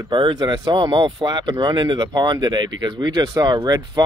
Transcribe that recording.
Birds, and I saw them all flap and run into the pond today because we just saw a red fox.